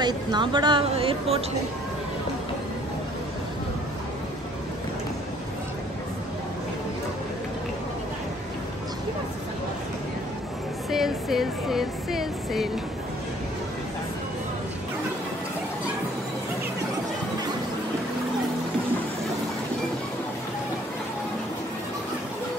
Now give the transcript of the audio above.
इतना बड़ा एयरपोर्ट है। Sale sale sale sale sale.